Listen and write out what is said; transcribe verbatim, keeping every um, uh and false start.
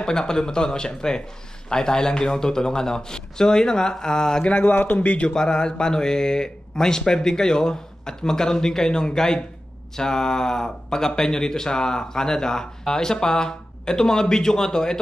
Pag napanood mo to, no, syempre, tayo-tayo lang din ang tutulungan, no. So, yun na nga, uh, ginagawa ko tong video para paano eh, ma-inspire din kayo at magkaroon din kayo ng guide sa pag-apply nyo rito sa Canada. Uh, isa pa, itong mga video ko na to, ito.